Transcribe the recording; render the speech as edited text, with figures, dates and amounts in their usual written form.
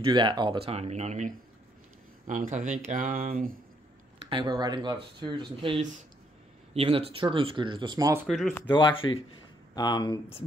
Do that all the time, you know what I mean? I'm trying to think, I wear riding gloves too, just in case. Even the children's scooters, the small scooters, they'll actually,